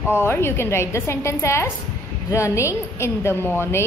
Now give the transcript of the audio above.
Or you can write the sentence as running in the morning.